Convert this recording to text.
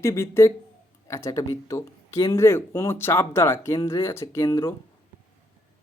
একটি বৃত্তের, আচ্ছা, একটা বৃত্ত কেন্দ্রে কোনো চাপ দ্বারা, কেন্দ্রে, আচ্ছা, কেন্দ্র।